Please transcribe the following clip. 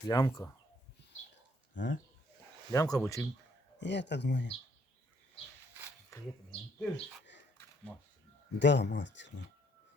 Лямка. А? Лямка або чим? Я так знаю. Ти ж мастер. Да, мастер. Ну.